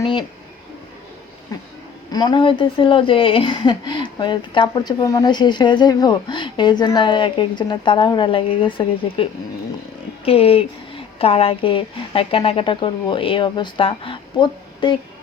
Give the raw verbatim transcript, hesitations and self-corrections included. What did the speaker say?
মানে মনে হইতেছিল যে ওই কাপড় চোপড় মনে হয় শেষ হয়ে যাইব, এই জন্য এক একজনের তাড়াহুড়া লেগে গেছে যে কে কার আগে কেনাকাটা করব, এই অবস্থা। প্রত্যেক।